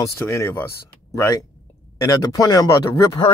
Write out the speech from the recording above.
To any of us, right? And at the point I'm about to rip her